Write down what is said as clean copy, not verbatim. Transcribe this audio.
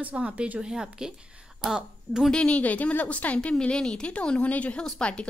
वहाँ पे जो है आपके ढूंढे नहीं गए थे, मतलब उस टाइम पे मिले नहीं थे, तो उन्होंने जो है उस पार्टिकल।